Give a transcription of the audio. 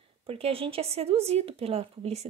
Porque a gente é seduzido pela publicidade.